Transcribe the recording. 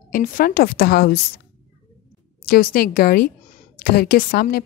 in front of the house, कि उसने एक गाड़ी घर के सामने।